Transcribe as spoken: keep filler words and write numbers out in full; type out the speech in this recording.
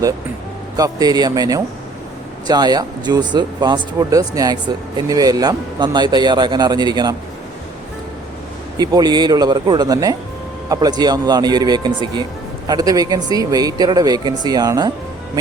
Cafeteria menu, ചായ, juice, fast food, snacks എന്നിവയെല്ലാം നന്നായി തയ്യാറാക്കാൻ അറിഞ്ഞിരിക്കണം. ഇപ്പോൾ യു എ ഇയിലുള്ളവർക്ക് ഉടൻ തന്നെ അപ്ലൈ ചെയ്യാവുന്നതാണ് ഈ ഒരു വേക്കൻസിക്ക്. അടുത്ത വേക്കൻസി വെയിറ്ററുടെ വേക്കൻസിയാണ്.